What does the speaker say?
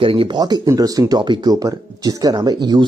करेंगे बहुत ही interesting topic के ऊपर जिसका नाम है यूज।